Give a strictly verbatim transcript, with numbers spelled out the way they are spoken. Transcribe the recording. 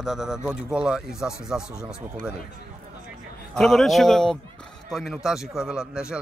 Da, da, da dođu gola i sasvim zasluženo smo pobedili. Treba reći da... O toj minutaži koja je bila, ne želim.